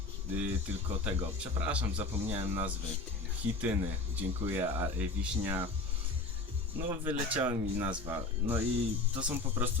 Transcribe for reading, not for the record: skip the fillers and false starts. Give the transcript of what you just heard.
Tylko tego, przepraszam, zapomniałem nazwy. Chityny, dziękuję, a, wiśnia. No, wyleciała mi nazwa. No i to są po prostu